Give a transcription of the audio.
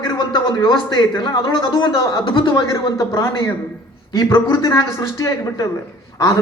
ಇರುವಂಥ ಒಂದು ವ್ಯವಸ್ಥೆ ಐತಲ್ಲ, ಅದರೊಳಗೆ ಅದು ಒಂದು ಅದ್ಭುತವಾಗಿರುವಂಥ ಪ್ರಾಣಿ ಅದು. ಈ ಪ್ರಕೃತಿನ ಹಂಗೆ ಸೃಷ್ಟಿಯಾಗಿ ಬಿಟ್ಟದ. ಆದ್ರೆ.